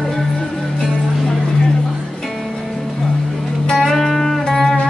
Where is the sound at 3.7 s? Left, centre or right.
Centre.